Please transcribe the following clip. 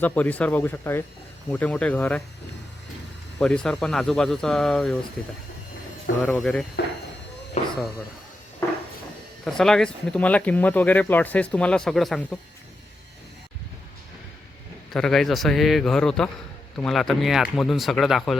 परिसर बघू शकता गाईज, मोठे मोठे घर आहे. परिसर पण आजूबाजूचा व्यवस्थित आहे, घर वगैरे सगळं. तर चला गाईज, मी तुम्हाला किंमत वगैरे, प्लॉट साईज तुम्हाला सगळं सांगतो. तर गाईज, असं हे घर होतं. तुम्हाला आता मी आतमधून सगळं दाखवलं.